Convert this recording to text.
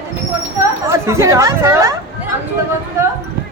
ছেড়ে দাও, ছেড়ে দাও। আনন্দ করতো।